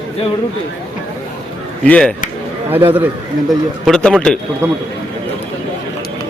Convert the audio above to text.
ഇല്ലേ? അതിനകത്തേ എന്താ ചെയ്യുക? പിടുത്തമുട്ട്. പിടുത്തമുട്ട്.